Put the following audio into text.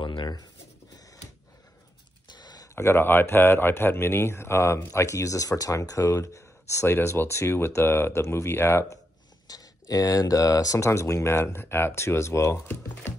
In there. I got an iPad mini. I can use this for timecode slate as well too with the movie app, and sometimes Wingman app too as well.